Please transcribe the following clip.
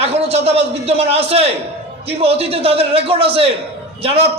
এখনো চাঁদাবাজ বিদ্যমান আছে কিংবা অতীতে তাদের রেকর্ড আছে, যারা।